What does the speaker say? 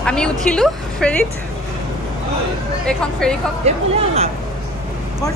আমি উঠিলোঁ ফেৰীত, এইখন ফেৰীখন। এইফালে আহা।